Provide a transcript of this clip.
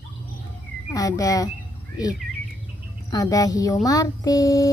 Ada hiu martil.